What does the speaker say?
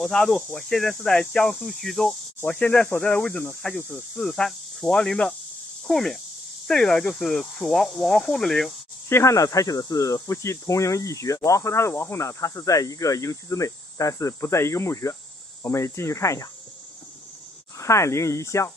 我是阿杜，我现在是在江苏徐州，我现在所在的位置呢，它就是狮子山楚王陵的后面，这里呢就是楚王王后的陵。西汉呢采取的是夫妻同营一穴，王和他的王后呢，他是在一个营区之内，但是不在一个墓穴。我们进去看一下，汉陵遗像。